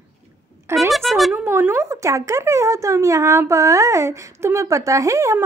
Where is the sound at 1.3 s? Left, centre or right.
Right.